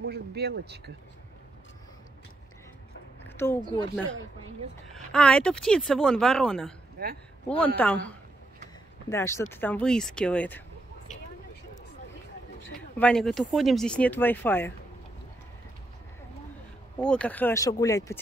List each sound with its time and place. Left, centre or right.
0.0 s speech: right
3.3 s speech: centre
7.0 s speech: right
7.4 s speech: centre
12.9 s speech: centre
17.0 s speech: centre